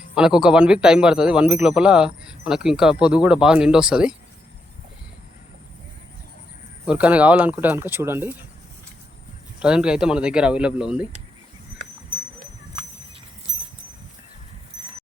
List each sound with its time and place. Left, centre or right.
0.1 s speech: centre
6.8 s speech: centre
9.6 s speech: centre